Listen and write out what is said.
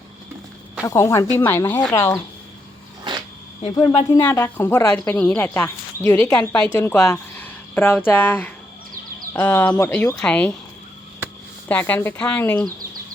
เอาของขวัญปีใหม่มาให้เรา เห็นเพื่อนบ้านที่น่ารักของพวกเราจะเป็นอย่างนี้แหละจ้ะ อยู่ด้วยกันไปจนกว่า เราจะ หมดอายุไข จากกันไปข้างหนึ่ง